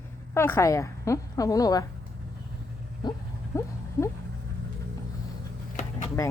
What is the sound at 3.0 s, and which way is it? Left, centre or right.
Speech, centre.